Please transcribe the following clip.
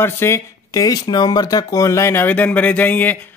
से 23 नवंबर तक ऑनलाइन आवेदन भरे जाएंगे।